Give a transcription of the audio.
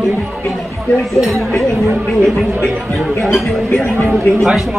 Kaç numara?